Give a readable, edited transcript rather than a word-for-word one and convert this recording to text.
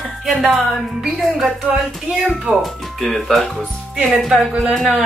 Y andaba en vironga todo el tiempo. Y tiene talcos. Tiene talcos la.